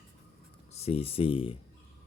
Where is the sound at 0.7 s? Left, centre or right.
Left.